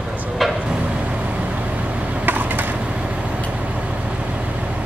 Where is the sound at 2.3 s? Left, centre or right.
Right.